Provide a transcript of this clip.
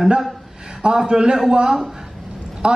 Up. After a little while,